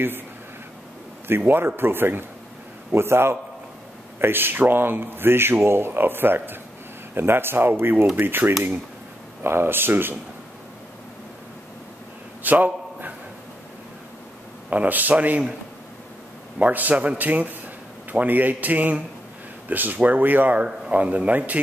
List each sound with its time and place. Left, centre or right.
1.3 s a man's voice: right
12.4 s a sound: right
14.7 s a man's voice: right
16.5 s a man's voice: right